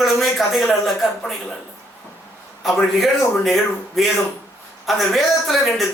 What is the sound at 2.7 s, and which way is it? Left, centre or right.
Speech, centre.